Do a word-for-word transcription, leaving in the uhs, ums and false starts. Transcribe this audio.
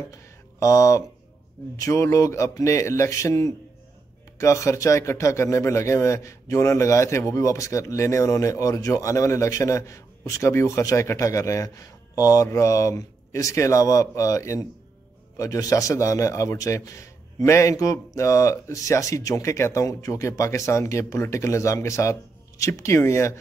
आ, जो लोग अपने इलेक्शन का ख़र्चा इकट्ठा करने में लगे हुए हैं, जो उन्होंने लगाए थे वो भी वापस कर लेने उन्होंने, और जो आने वाले इलेक्शन है उसका भी वो ख़र्चा इकट्ठा कर रहे हैं। और इसके अलावा इन जो सियासतदान है, I would say, मैं इनको सियासी जोंकें कहता हूँ, जो कि पाकिस्तान के पॉलिटिकल निज़ाम के साथ चिपकी हुई हैं।